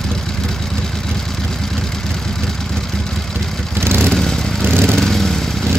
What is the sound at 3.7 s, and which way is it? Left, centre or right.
Vehicle, right.